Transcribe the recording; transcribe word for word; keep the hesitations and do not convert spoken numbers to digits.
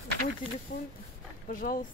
Мой телефон, пожалуйста.